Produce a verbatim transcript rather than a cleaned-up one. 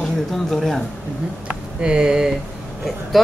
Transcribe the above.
Ιδιωτών δωρεάν. Mm-hmm. Ε, ε,